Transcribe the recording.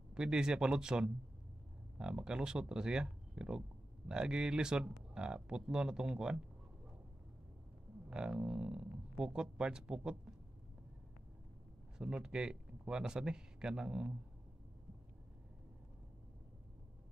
Pwede siya palutson. Makalusot ra siya, pero naagi lisod, putlo na tong kuan. Ang pukot, parts pukot. Sunod kay kuan na sa ni kanang.